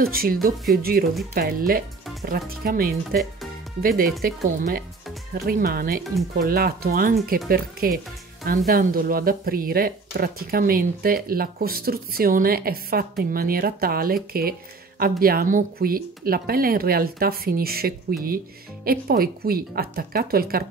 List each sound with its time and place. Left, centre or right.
0.0 s speech: right